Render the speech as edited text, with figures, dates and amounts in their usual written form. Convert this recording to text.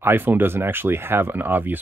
iPhone doesn't actually have an obvious